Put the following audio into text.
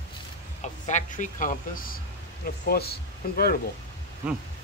A factory compass, and of course, convertible.